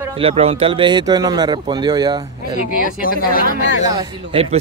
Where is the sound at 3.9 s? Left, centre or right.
Centre.